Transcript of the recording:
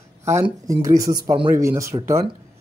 and increases pulmonary venous return.